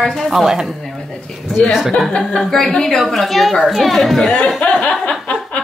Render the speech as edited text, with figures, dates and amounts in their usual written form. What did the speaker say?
I'll let him. In there with it too. Is there a sticker? Greg, you need to open up your card. Okay.